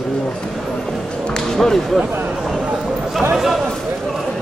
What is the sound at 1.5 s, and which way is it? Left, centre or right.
Speech, centre.